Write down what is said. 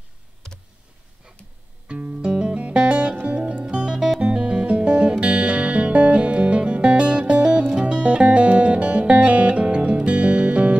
(no speech)